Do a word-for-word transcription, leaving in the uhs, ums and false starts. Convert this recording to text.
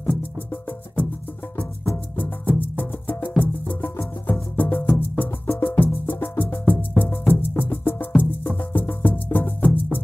(no speech)